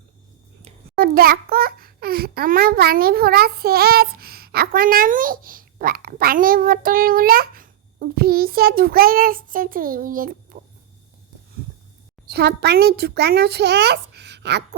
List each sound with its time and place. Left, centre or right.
0.6 s a child's voice: right
12.3 s a woman's voice: right